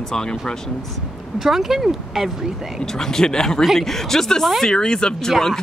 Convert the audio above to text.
Song impressions. Drunken everything. Drunken everything. Like, just a series of drunk